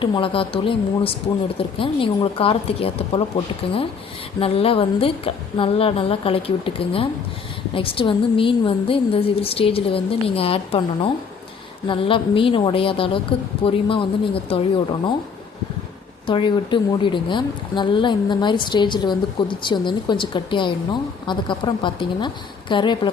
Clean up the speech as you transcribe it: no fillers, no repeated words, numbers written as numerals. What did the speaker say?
மிளகாத்தூள் 3 ஸ்பூன் எடுத்திருக்கேன். நீங்கள் உங்களுக்கு காரத்துக்கு ஏற்ற போல் போட்டுக்கோங்க. நல்லா வந்து நல்லா நல்லா கலக்கி விட்டுக்குங்க. நெக்ஸ்ட்டு வந்து மீன் வந்து இந்த இதில் ஸ்டேஜில் வந்து நீங்கள் ஆட் பண்ணணும். நல்லா மீன் உடையாத அளவுக்கு பொறுமையாக வந்து நீங்கள் தொழவி விடணும். தொழவி விட்டு மூடிடுங்க. நல்லா இந்த மாதிரி ஸ்டேஜில் வந்து கொதித்து வந்தோடனே கொஞ்சம் கட்டி ஆகிடணும். அதுக்கப்புறம் பார்த்தீங்கன்னா கருவேப்பிலை.